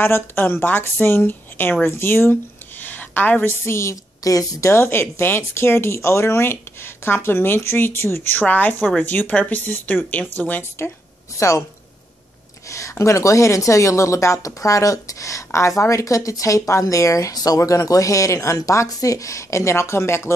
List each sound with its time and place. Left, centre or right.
0.0 s a woman's voice: left
11.3 s a woman's voice: left
12.6 s a woman's voice: left
17.6 s a woman's voice: left